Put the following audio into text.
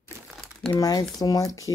E mais um aqui.